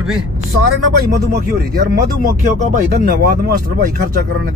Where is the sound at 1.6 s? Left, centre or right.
Right.